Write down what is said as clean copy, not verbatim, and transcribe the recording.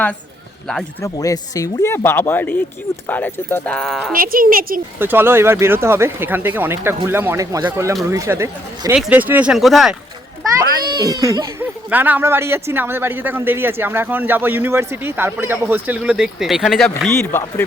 লাল জুতোটা পরে এসছে, উড়ে বাবা রে, কি উৎপারা জুতোটা। Matching matching. তো চলো এবার বেরোতে হবে এখান থেকে। অনেকটা ঘুরলাম, অনেক মজা করলাম রুহির সাথে। নেক্সট ডেস্টিনেশন কোথায়? না না, আমরা বাড়ি যাচ্ছি না, আমাদের বাড়ি যেতে এখন দেরি আছে। আমরা এখন যাবো ইউনিভার্সিটি, তারপরে যাবো হোস্টেলগুলো দেখতে। এখানে যা ভিড়, বাপরে।